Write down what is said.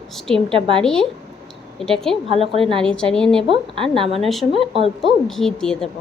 স্টিমটা বাড়িয়ে এটাকে ভালো করে নাড়িয়ে চাড়িয়ে নেব আর নামানোর সময় অল্প ঘি দিয়ে দেব।